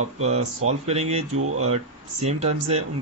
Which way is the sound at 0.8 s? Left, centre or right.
Centre.